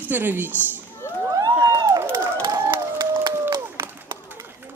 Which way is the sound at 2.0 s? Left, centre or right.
Right.